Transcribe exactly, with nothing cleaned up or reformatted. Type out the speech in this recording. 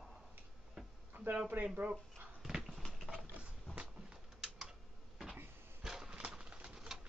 Better hope it ain't broke.